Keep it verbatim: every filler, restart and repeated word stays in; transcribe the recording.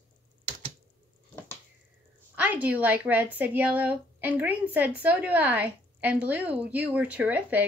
I do like red, said Yellow, and Green said, so do I. And Blue, you were terrific.